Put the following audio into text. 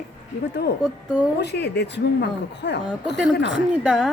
이것도 꽃도 꽃이 내 주먹만큼 커요. 꽃대는 큽니다.